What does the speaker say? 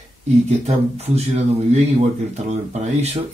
Y que está funcionando muy bien, igual que el Tarot del Paraíso.